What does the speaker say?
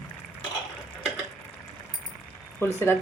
పులుసులా.